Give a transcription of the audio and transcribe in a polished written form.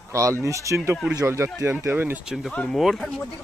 কাল নিশ্চিন্তপুর জলযাত্রী আনতে হবে, নিশ্চিন্তপুর মোড়।